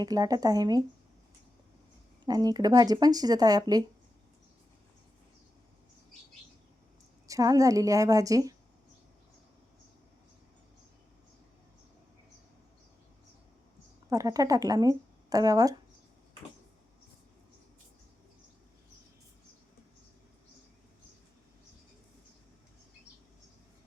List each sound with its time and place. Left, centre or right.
0.0 s speech: centre
2.2 s speech: centre
7.3 s speech: centre
14.1 s speech: centre